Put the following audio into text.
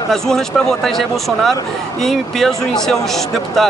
Nas urnas para votar em Jair Bolsonaro e em peso em seus deputados.